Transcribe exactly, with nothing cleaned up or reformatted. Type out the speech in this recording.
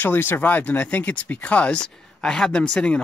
Actually survived, and I think it's because I had them sitting in a